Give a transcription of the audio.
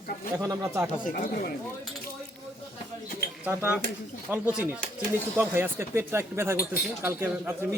এখন আমরা চা খাবো। চাটা অল্প চিনি, চিনি একটু কম খাই। আজকে পেটটা একটু ব্যথা করতেছে, কালকে রাত্রে।